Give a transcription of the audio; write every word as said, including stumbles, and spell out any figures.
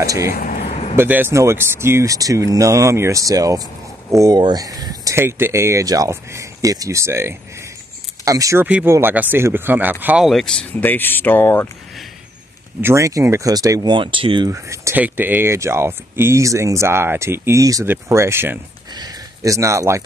But there's no excuse to numb yourself or take the edge off, if you say. I'm sure people, like I said, who become alcoholics, they start drinking because they want to take the edge off, ease anxiety, ease the depression. It's not like